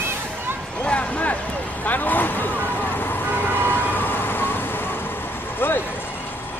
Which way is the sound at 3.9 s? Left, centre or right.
Left.